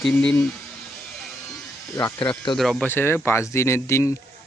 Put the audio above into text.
3 দিন রাখতে রাখতে ওদের অভ্যাস হয়ে যাবে। 5 দিনের দিন।